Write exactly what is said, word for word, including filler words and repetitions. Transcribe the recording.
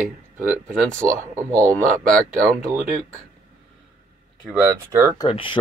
Peninsula. I'm hauling that back down to Leduc. Too bad it's dark. I'd show.